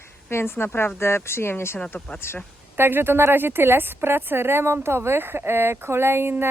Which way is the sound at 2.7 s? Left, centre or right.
Right.